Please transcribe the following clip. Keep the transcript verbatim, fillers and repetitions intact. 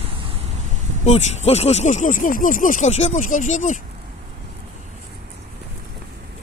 Uç. Koş koş koş koş koş koş koş. Karşıya koş, karşıya koş.